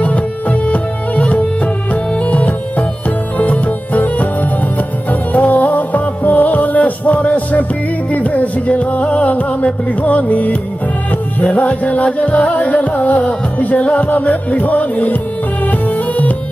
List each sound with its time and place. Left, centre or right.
0.0 s music: left
5.3 s music: left